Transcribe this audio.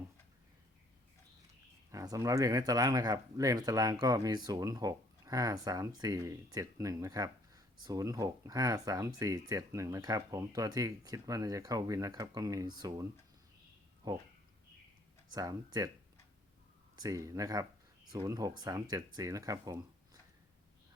สำหรับเลขในตารางนะครับ เลขในตารางก็มี 0 6 5 3 4 7 1 นะครับ 0 6 5 3 4 7 1 นะครับ ผมตัวที่คิดว่าน่าจะเข้าวินนะครับ ก็มี 0 6 3 7 4 นะครับ 0 6 3 7 4 นะครับผม